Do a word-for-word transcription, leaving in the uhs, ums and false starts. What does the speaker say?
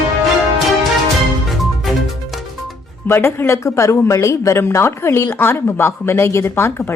வடகிழக்கு பருவமழை வரும் நாட்களில் ஆரம்பமாகும் என எதிர்பார்க்கப்படும்.